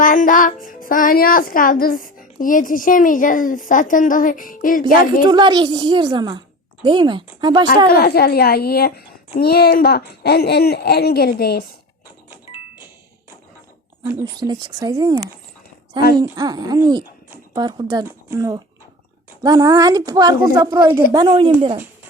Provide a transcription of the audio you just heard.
Ben daha saniye az kaldı. Yetişemeyeceğiz. Zaten daha ilk Bir dahaki yerdeyiz. turlar yetişiriz ama. Değil mi? Ha, başlar. Arkadaşlar ya niye en gerideyiz? Lan üstüne çıksaydın ya. Sen hani parkurda no. Lan hani parkurda proydun. Ben oynayayım biraz.